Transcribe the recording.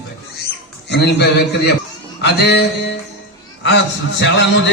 અનિલભાઈ વેકરિયા. આજે આ શાળાનું જે